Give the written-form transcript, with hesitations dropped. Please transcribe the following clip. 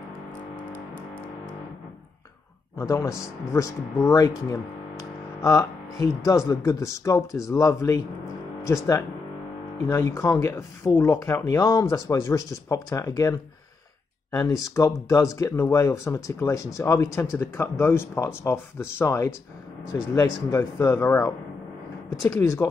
I don't want to risk breaking him. He does look good. The sculpt is lovely. Just that, you know, you can't get a full lockout in the arms. That's why his wrist just popped out again. And his sculpt does get in the way of some articulation. So I'll be tempted to cut those parts off the side so his legs can go further out. Particularly he's got